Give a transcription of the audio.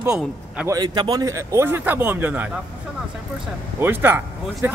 Bom, agora ele tá bom, hoje ele tá bom, milionário. Tá funcionando 100%. Hoje tá. Hoje tá.